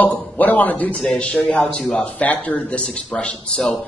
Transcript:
Welcome. What I want to do today is show you how to factor this expression. So